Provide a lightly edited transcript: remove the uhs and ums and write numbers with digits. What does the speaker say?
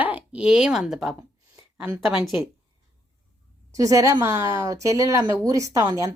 ఏమంది పాపం, అంత మంచిది. చూసారా మా చెల్లెళ్ళు ఆమె ఊరిస్తూ ఉంది. ఎంత.